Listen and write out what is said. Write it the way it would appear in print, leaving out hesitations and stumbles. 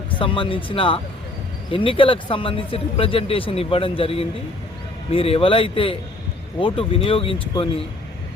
సంబంధించిన ఎన్నికలకు సంబంధించి రిప్రజెంటేషన్ ఇవ్వడం జరిగింది. మీరు ఎవరైతే ఓటు వినియోగించుకొని